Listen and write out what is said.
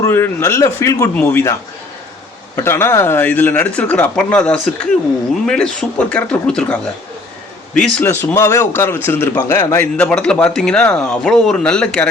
ஒரு நல்ல feel good movie தான். பட் ஆனால் இதில் நடிச்சிருக்கிற அபர்ணா தாஸுக்கு உண்மையிலே சூப்பர் கேரக்டர் கொடுத்துருக்காங்க. பீஸில் சும்மாவே உட்கார வச்சுருந்துருப்பாங்க. ஆனால் இந்த படத்தில் பார்த்தீங்கன்னா அவ்வளோ ஒரு நல்ல கேரக்டர்.